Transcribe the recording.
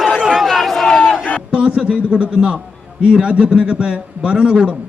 ഒത്താശ ചെയ്തു കൊടുക്കുന്ന ഈ രാജ്യത്തിനകത്തെ ഭരണകൂടം.